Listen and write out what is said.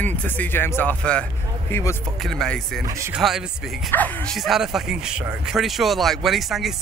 To see James Arthur, he was fucking amazing. She can't even speak. She's had a fucking stroke. Pretty sure, like, when he sang his